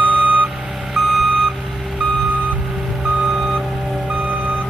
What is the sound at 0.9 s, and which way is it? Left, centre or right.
Reversing beeps, centre.